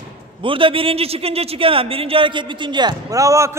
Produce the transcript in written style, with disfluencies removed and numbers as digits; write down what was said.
Burada birinci çıkınca çık hemen. Birinci hareket bitince. Bravo Akın.